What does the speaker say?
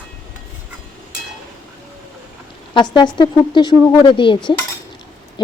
আস্তে আস্তে ফুটতে শুরু করে দিয়েছে।